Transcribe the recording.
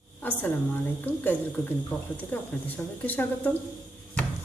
আসসালামু আলাইকুম, casual cooking পক্ষ থেকে আপনাদের সবাইকে স্বাগতম।